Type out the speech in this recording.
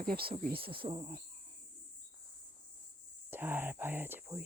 낙엽 속에 있어서 잘 봐야지 보이.